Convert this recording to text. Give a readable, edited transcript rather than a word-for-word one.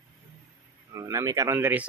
Oh, nami karon diri.